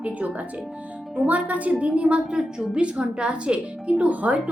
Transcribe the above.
চোখ আছে। তোমার কাছে দিনে মাত্র 24 ঘন্টা আছে, কিন্তু হয়তো।